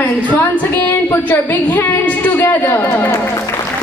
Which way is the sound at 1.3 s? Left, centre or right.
Left.